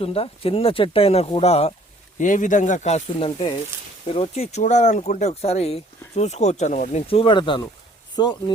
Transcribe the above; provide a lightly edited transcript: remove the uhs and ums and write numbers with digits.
ఉందా? చిన్న చెట్టు అయినా కూడా ఏ విధంగా కాస్తుందంటే మీరు వచ్చి చూడాలనుకుంటే ఒకసారి చూసుకోవచ్చు అనమాట. నేను చూపెడతాను. సో.